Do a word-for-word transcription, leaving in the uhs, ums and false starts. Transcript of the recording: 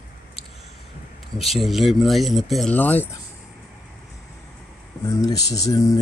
Obviously illuminating a bit of light. And this is in